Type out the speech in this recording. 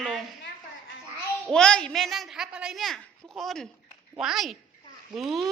ลง เว้ยแม่นั่งทับอะไรเนี่ย ทุกคนว้าย บู